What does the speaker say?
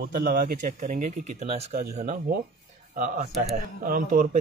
बोतल लगा के चेक करेंगे कि कितना इसका जो है ना वो आता है। आमतौर पे।